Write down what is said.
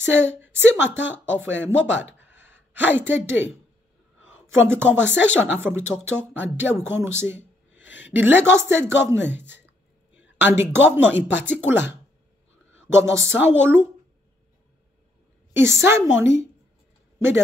Say, see matter of Mohbad, how e take dey. From the conversation and from the talk talk, na there we come know say the Lagos State government and the governor in particular, Governor Sanwo-Olu, e sign money make dem.